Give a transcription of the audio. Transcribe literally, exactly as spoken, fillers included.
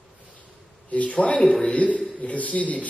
He's trying to breathe. You can see the